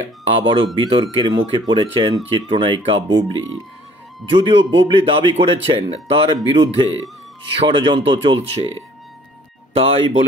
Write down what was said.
আবারও বিতর্কের মুখে পড়েছেন চিত্রনায়িকা বুবলি। যদিও বুবলি দাবি করেছেন তার বিরুদ্ধে ষড়যন্ত্র চলছে, তাই বলে।